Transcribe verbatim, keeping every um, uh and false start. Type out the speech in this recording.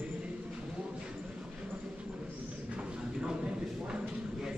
And you know this one? Yes.